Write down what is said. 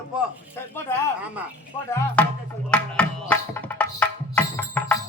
போ. சரி போடா. ஆமா. போடா.